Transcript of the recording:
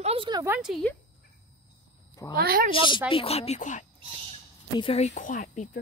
I was gonna run to you. Right. I heard another bang. Be quiet, be quiet. Be very quiet, be very.